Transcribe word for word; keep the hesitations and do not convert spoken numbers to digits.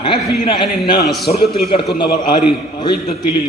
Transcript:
ആഫീന അനിന്നാസ്, സ്വർഗത്തിൽ കടക്കുന്നവർ ആര്? ഉഇദ്ദത്തിൽ.